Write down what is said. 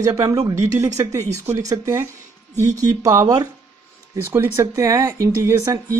जब हम लोग dt लिख सकते हैं, इसको लिख सकते हैं e की पावर, इसको लिख सकते हैं इंटीग्रेशन e।